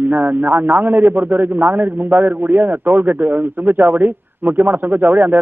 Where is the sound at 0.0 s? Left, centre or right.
Right.